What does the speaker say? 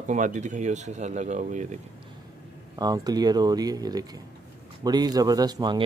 आपको मादी दिखाई है उसके साथ लगा हुआ, ये देखें आँख क्लियर हो रही है, ये देखें बड़ी ज़बरदस्त मांगे।